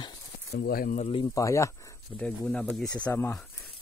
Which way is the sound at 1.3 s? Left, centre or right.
Left.